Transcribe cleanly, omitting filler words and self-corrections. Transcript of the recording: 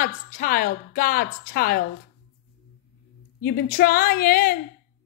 God's child, God's child. You've been trying.